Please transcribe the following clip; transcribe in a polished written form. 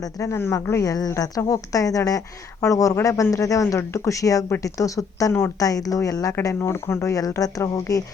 ನೋಡಿದ್ರೆ ನನ್ನ ಮಗಳು ಎಲ್ಲರ ಹತ್ರ ಹೋಗ್ತಾ ಇದ್ದಾಳೆ. ಅವಳಿಗೆ ಹೊರಗಡೆ ಬಂದಿರೋದೇ ಒಂದು ದೊಡ್ಡ ಖುಷಿಯಾಗ್ಬಿಟ್ಟಿತ್ತು. ಸುತ್ತ ನೋಡ್ತಾ ಇದ್ಲು, ಎಲ್ಲ ಕಡೆ ನೋಡಿಕೊಂಡು ಎಲ್ಲರ ಹತ್ರ ಹೋಗಿ.